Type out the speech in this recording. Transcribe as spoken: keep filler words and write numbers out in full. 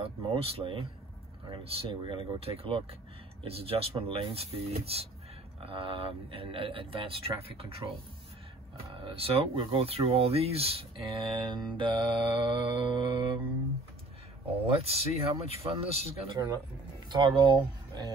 Mostly, I'm gonna see, we're gonna go take a look, is adjustment lane speeds um, and advanced traffic control. Uh, so we'll go through all these and um, let's see how much fun this is gonna be. Turn on, toggle. And